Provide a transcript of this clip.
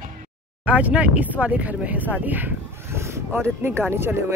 आज ना इस वाले घर में है शादी और इतने गाने चले हुए।